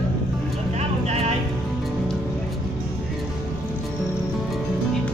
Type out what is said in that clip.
Lên cá luôn trai ơi.